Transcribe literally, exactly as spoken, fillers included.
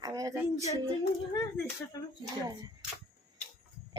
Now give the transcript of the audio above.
আমিও যাচ্ছি। হ্যাঁ।